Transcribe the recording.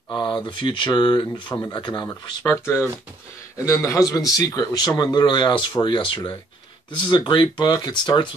the future and from an economic perspective. And then The Husband's Secret, which someone literally asked for yesterday. This is a great book. It starts